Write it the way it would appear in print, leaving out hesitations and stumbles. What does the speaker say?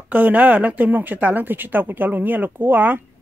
Cơ nữa lăng từ nông chỉ ta lăng từ chỉ tao của cho luôn nhia là cú á.